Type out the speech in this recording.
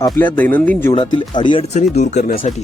आपल्या दैनंदिन जीवनातील अडीअडचणी दूर करण्यासाठी.